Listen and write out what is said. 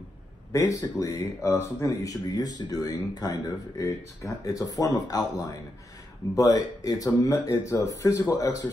Basically, something that you should be used to doing, kind of, it's a form of outline, but it's a physical exercise.